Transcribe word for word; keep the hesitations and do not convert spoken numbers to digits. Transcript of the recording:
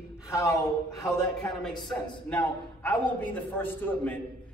How, how that kind of makes sense. Now, I will be the first to admit